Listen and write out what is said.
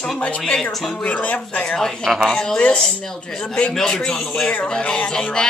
So much bigger when we lived there. Okay, Uh-huh. And this and Mildred. was a big tree Mildred's on the left here. and Viola's on the right.